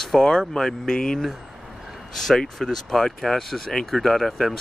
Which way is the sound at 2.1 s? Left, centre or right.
Centre.